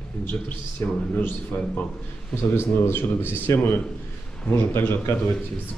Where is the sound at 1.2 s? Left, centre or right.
Left.